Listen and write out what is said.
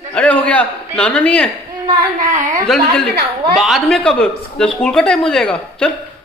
अरे हो गया, नहाना नहीं है, ना ना है, बाद में जल्दी जल्दी। नहाऊंगा। बाद में कब, जब स्कूल का टाइम हो जाएगा। चल।